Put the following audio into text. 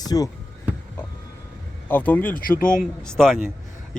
Автомобіль в чудовому стані.